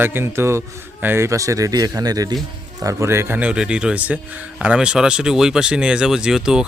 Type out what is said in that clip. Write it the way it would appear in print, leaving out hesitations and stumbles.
কিন্তু এই পাশে রেডি, এখানে রেডি, তারপরে এখানেও রেডি রয়েছে। আর আমি সরাসরি ওই পাশে নিয়ে যাব, যেহেতু।